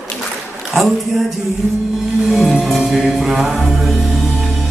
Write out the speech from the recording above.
А вот я один у переправы.